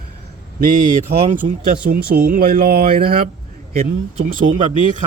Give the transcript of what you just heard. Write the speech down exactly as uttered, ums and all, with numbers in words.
นี่ทองสูงจะสูงสูงลอยลอยๆนะครับ เห็นสูงสูงๆแบบนี้